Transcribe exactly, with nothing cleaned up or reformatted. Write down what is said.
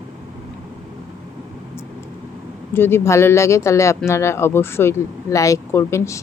যদি ভালো লাগে তাহলে আপনারা অবশ্যই লাইক করবেন।